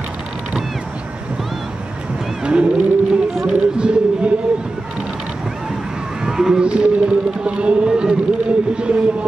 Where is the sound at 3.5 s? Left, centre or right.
Right.